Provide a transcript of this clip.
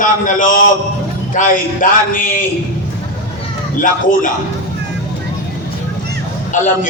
Utang na loob kay Danny Lacuna. Alam niyo.